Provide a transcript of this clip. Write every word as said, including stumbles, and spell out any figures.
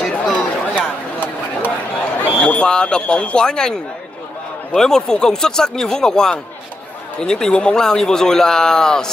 Một pha đập bóng quá nhanh với một phụ công xuất sắc như Vũ Ngọc Hoàng. Thì những tình huống bóng lao như vừa rồi là.